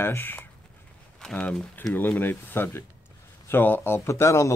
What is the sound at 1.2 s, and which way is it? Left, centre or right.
Speech, centre.